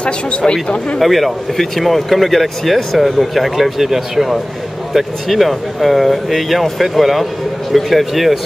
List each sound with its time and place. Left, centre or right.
0.5 s speech: left
0.9 s speech: centre